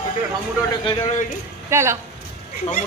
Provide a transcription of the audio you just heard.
ସମୁଦ୍ର ଦେଖେଇଦେଲ ଏଇଠି। ଚାଲ।